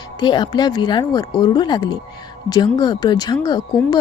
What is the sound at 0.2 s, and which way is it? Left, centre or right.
Speech, centre.